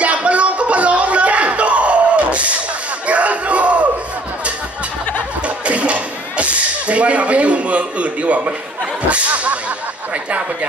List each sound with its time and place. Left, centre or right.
0.0 s music: right
3.1 s crowd: right
5.7 s a sound: right
9.1 s speech: right